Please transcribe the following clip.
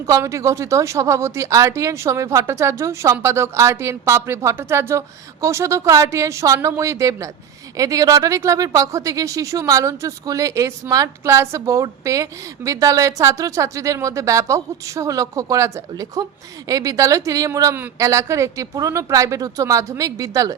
Committee গঠিত হয়। সভাপতি আরটিএন সমীর ভট্টাচার্য, সম্পাদক আরটিএন পাপড়ি ভট্টাচার্য, কোষাধ্যক্ষ আরটিএন স্বর্ণময়ী দেবনাথ। এদিকে রোটারি ক্লাবের পক্ষ থেকে শিশু মালঞ্চ স্কুলে এই smart class board পেয়ে বিদ্যালয়ের ছাত্রছাত্রীদের মধ্যে ব্যাপক উৎসাহ লক্ষ্য করা যায়। উল্লেখ্য, এই বিদ্যালয় তেলিয়ামুড়া এলাকার একটি পুরনো প্রাইভেট উচ্চ মাধ্যমিক বিদ্যালয়।